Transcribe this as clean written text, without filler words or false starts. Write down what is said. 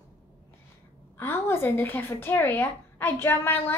I was in the cafeteria. I dropped my lunch.